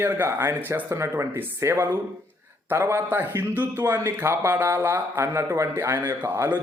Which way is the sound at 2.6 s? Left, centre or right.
Right.